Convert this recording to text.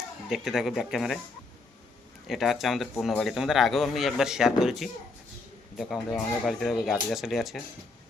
দেখতে থাকো ব্যাক ক্যামেরায়। এটা হচ্ছে আমাদের পূর্ণ বাড়ি। তোমাদের আগেও আমি একবার শেয়ার করেছি। দেখো আমাদের বাড়িতে দেখো গাছগাছালি আছে।